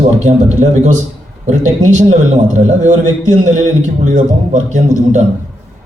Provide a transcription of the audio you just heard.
Work ചെയ്യാൻ പറ്റില്ല. Because ഒരു ടെക്നീഷ്യൻ ലെവലിൽ മാത്രമല്ല, ഒരു വ്യക്തി എന്ന നിലയിൽ എനിക്ക് പുള്ളിയോടൊപ്പം വർക്ക് ചെയ്യാൻ ബുദ്ധിമുട്ടാണ്.